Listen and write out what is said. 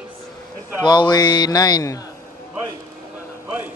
Huawei 9.